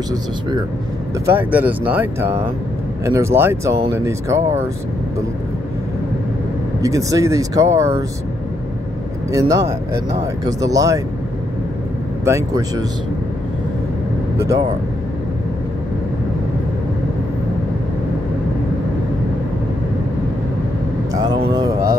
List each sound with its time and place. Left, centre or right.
1.2 s speech: centre
6.8 s speech: centre
9.3 s speech: centre
12.3 s speech: centre
21.5 s speech: centre